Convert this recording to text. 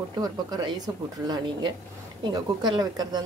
போட்டு ஒரு பக்கம் ரைஸை போட்டுடலாம். நீங்கள் குக்கரில் வைக்கிறதா.